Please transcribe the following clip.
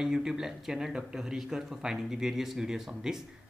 YouTube channel Dr. Harish Garg for finding the various videos on this.